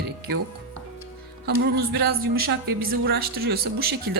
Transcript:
Gerek yok. Hamurumuz biraz yumuşak ve bizi uğraştırıyorsa bu şekilde.